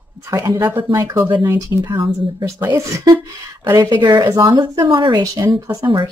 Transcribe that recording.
That's how I ended up with my COVID-19 pounds in the first place. But I figure as long as it's in moderation, plus I'm working.